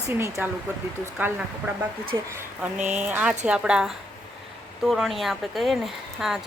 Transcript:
Machine ચાલુ કરી દીધું છે. કાલના કપડાં બાકી છે. અને આ છે આપણા તોરણિયા, આપણે કહીએ ને, આ.